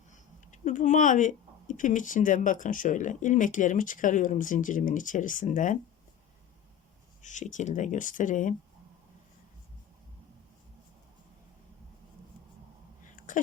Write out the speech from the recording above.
Şimdi bu mavi ipim içinden bakın şöyle ilmeklerimi çıkarıyorum zincirimin içerisinden. Şu şekilde göstereyim.